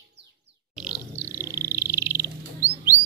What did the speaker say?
(no speech)